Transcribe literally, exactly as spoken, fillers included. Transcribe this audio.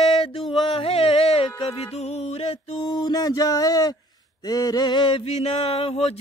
दुआ है कभी दूर तू न जाए, तेरे बिना हो।